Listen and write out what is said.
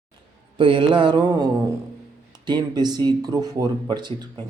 இப்போ எல்லோரும் TNPSC group 4க்கு படிச்சிட்ருப்பீங்க.